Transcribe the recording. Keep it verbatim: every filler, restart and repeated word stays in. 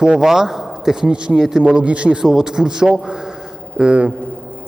Słowa, technicznie, etymologicznie, słowotwórczo.